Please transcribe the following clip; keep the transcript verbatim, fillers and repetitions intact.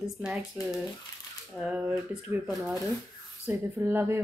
Snacks distribute பண்ணுவார். So இது ஃபுல்லாகவே.